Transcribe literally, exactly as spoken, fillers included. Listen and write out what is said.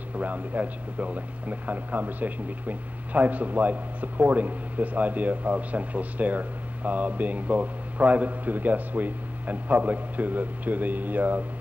Around the edge of the building, and the kind of conversation between types of light supporting this idea of central stair uh, being both private to the guest suite and public to the, to the uh,